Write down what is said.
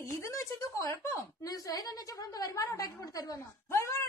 ഇതെന്ന് വെച്ചിട്ട് കുഴപ്പം. നീ സ്വയം വെച്ചാൽ വരുമാനം ഉണ്ടാക്കി കൊണ്ട് തരുമെന്നോ? വരുമാനം.